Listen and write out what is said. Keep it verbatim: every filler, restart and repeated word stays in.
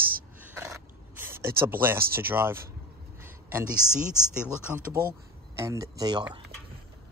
It's a blast to drive. And these seats, they look comfortable, and they are.